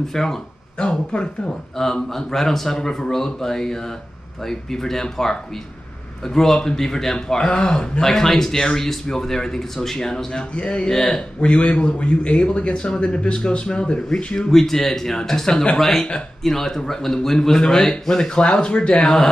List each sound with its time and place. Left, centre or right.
0.1 s a man's voice: centre
0.7 s speech: left
2.0 s a man's voice: centre
6.2 s a man's voice: centre
8.0 s a man's voice: centre
10.5 s speech: left
10.9 s a man's voice: centre
11.1 s a man's voice: left
18.3 s speech: left
18.9 s speech: centre